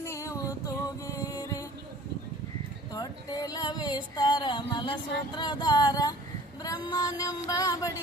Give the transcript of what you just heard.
ನೀವು ತೂಗಿರಿ. ತೊಟ್ಟಿಲ ವಿಸ್ತಾರ ಮಲಸೂತ್ರಧಾರ ಬ್ರಹ್ಮನೆಂಬ ಬಡಿ.